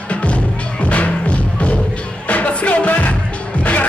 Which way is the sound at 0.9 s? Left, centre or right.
Left.